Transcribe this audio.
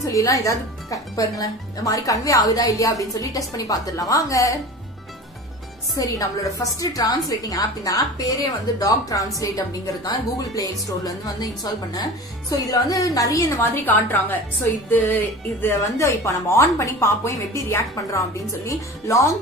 சொல்லி எல்லாம் ஏதாவது பாருங்களேன், இந்த மாதிரி கன்வே ஆகுதா இல்லையா அப்படின்னு சொல்லி டெஸ்ட் பண்ணி பாத்துடலாம் வாங்க. சரி, நம்மளோட first translating app, இந்த ஆப் பேரே வந்து டாக் டிரான்ஸ்லேட் அப்படிங்கிறது தான். கூகுள் பிளே ஸ்டோர்ல இருந்து வந்து இன்ஸ்டால் பண்ணேன். சோ இதுல வந்து நிறைய இந்த மாதிரி காட்டுறாங்க. சோ இது வந்து இப்ப நம்ம ஆன் பண்ணி பார்ப்போம் இவன் எப்படி ரியாக்ட் பண்றான் அப்படின்னு சொல்லி. லாங்